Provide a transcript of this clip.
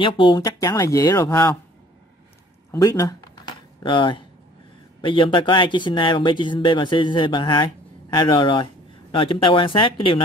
Giác vuông chắc chắn là dễ rồi phải không? Không biết nữa. Rồi. Bây giờ chúng ta có A chia sin A bằng B chia sin B bằng C chia C bằng 2 2R rồi. Rồi chúng ta quan sát cái điều này.